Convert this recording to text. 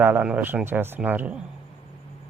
అన్వేషణ చేస్తున్నారు.